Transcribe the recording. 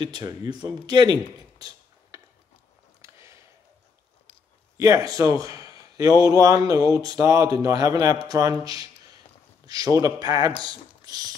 Deter you from getting it. Yeah, so the old one, the old style, did not have an ab crunch. Shoulder pads.